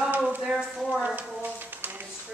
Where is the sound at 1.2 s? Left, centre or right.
Right.